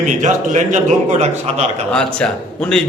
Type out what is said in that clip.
Just লেঞ্জার ধম করে সাদা আর কালো। আচ্ছা, 19।